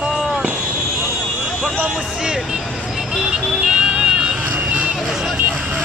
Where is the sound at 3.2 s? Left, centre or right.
Centre.